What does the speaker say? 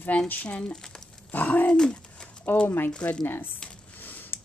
Invention fun. Oh my goodness.